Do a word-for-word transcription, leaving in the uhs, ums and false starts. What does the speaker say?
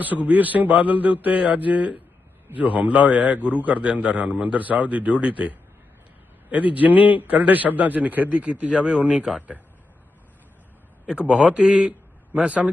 سکھبیر سنگھ بادل دے اتے اج جو حملہ ہویا ہے گرو گھر دے اندر ہرمندر صاحب دی ڈیوڑھی تے، ایہدی جنی کرڑے شبداں چ نکھیدھی کیتی جاوے، انی گھٹ ہے۔ اک بہت ہی میں سمجھ۔